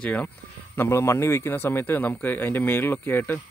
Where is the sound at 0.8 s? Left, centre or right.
Left.